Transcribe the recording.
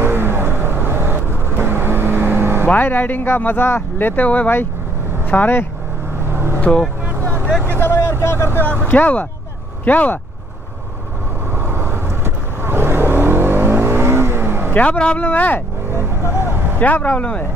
भाई राइडिंग का मज़ा लेते हुए भाई सारे। तो देख के चलो यार, क्या करते हो आप? क्या हुआ, क्या हुआ, क्या प्रॉब्लम है, क्या प्रॉब्लम है?